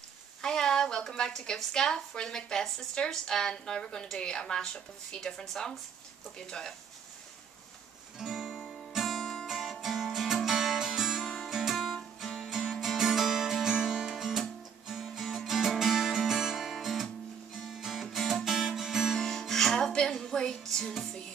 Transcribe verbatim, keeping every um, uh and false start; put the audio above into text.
Hiya, welcome back to Goofscaff. We're the Macbeth Sisters, and now we're going to do a mashup of a few different songs. Hope you enjoy it. I've been waiting for you.